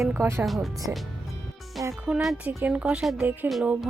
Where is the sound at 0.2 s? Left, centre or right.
Right.